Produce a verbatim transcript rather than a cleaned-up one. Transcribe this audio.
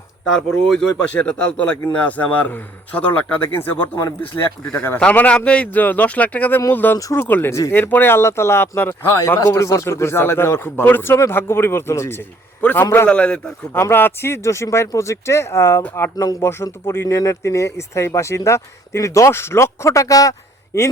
তারপর ওই যে ওই পাশে একটা তালতলা কিনা আছে আমার, সতেরো লাখ টাকা দিয়ে কিনছে, বর্তমানে বেচলে এক কোটি টাকা বেচে। তার মানে আপনি এই দ- দশ লাখ টাকাতে মূলধন শুরু করলেন, এরপরে আল্লাহ তাআলা আপনার ভাগ্য হ্যাঁ, এই মাছটা চাষ করতেছি, পরিবর্তন করেছে, আপনার আল্লাহ আমার খুব ভালো পরিশ্রমে ভাগ্য পরিবর্তন হচ্ছে। জি, জি। পরিশ্রম আমরা করলে আল্লাহ তার খুব ভালো। আমরা আছি জসিম ভাইয়ের প্রজেক্টে, আট নং বসন্তপুর ইউনিয়নের তিনি স্থায়ী বাসিন্দা। তিনি দশ লক্ষ টাকা।